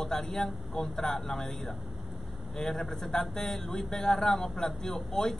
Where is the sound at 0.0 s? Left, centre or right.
Centre.